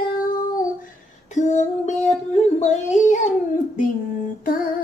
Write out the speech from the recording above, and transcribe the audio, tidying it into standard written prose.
Thương biết mấy ân tình ta.